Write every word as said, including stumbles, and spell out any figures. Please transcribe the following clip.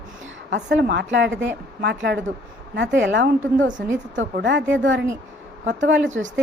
అస్సలు మాట్లాడదే మాట్లాడదు. నాతో ఎలా ఉంటుందో సునీతతో కూడా అదే ధోరణి. కొత్త వాళ్ళు చూస్తే.